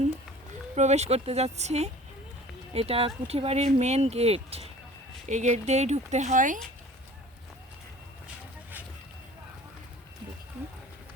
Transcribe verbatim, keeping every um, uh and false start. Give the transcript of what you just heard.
প্রবেশ করতে যাচ্ছি। এটা কুঠিবাড়ির মেন গেট, এই গেট দিয়েই ঢুকতে হয়। দেখি।